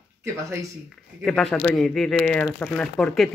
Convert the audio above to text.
¿Qué pasa, Isi? ¿Qué pasa, Toñi? Dile a las personas por qué.